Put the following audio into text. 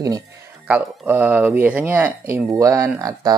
Gini, kalau biasanya imbuhan atau